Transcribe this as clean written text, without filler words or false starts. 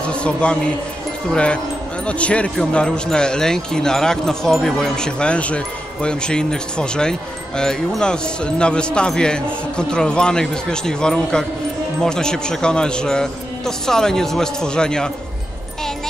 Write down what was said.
Z osobami, które no, cierpią na różne lęki, na arachnofobię, boją się węży, boją się innych stworzeń. I u nas na wystawie w kontrolowanych, bezpiecznych warunkach można się przekonać, że to wcale nie złe stworzenia.